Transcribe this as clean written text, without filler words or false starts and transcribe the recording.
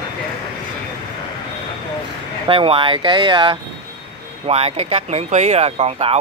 Đây ngoài cái cắt miễn phí là còn tạo.